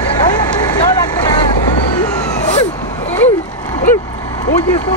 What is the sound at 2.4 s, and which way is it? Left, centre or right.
Vehicle, centre.